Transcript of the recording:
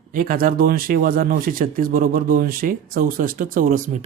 1200 वजा 936 बरोबर 264 चौरस मीटर.